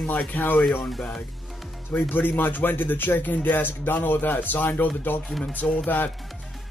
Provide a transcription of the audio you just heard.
My carry-on bag. So he pretty much went to the check-in desk, done all that, signed all the documents, all that.